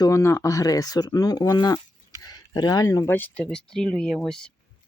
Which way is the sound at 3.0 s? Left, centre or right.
Left.